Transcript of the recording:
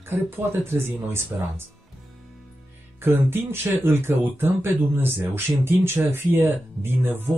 care poate trezi în noi speranță. Că în timp ce îl căutăm pe Dumnezeu și în timp ce fie din nevoie